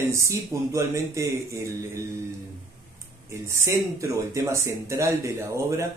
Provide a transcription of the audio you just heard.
En sí, puntualmente, el centro, el tema central de la obra.